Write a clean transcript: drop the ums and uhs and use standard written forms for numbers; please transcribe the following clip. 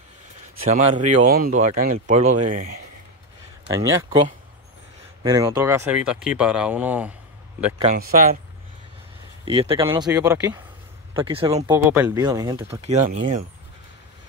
Se llama Río Hondo, acá en el pueblo de Añasco. Miren, otro gazebito aquí para uno descansar. Y este camino sigue por aquí. Esto aquí se ve un poco perdido, mi gente. Esto aquí da miedo.